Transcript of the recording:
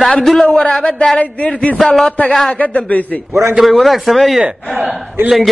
Cabdullow, waraaba daalay diirtiisaa loo tagaaha ka dambaysay. Waraan gabay wadaag sameeye. Ilan.